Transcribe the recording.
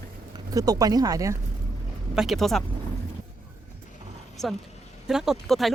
คือตกไปนี่หายเลยนะ ไปเก็บโทรศัพท์ ส่วนที่รักกดถ่ายรูป